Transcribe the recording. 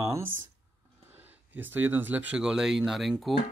Jest to jeden z lepszych olei na rynku.